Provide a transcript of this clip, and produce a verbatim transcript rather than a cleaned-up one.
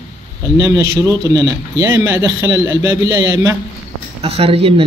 قلنا من الشروط أننا يا إما أدخل ال papilla يا إما أخرجه من.